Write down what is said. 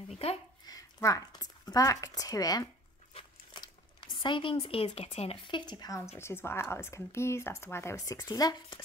There we go. Right, back to it. Savings is getting £50, which is why I was confused as to why there was 60 left.